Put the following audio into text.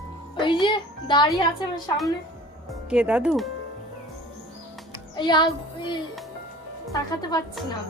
ওই যে দাঁড়িয়ে আছে আমার সামনে। কে, দাদু? এই তাকাতে পারছি না।